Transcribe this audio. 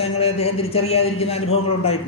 അദ്ദേഹം തിരിച്ചറിയാതിരിക്കുന്ന അനുഭവങ്ങളുണ്ടായിട്ടുണ്ട്.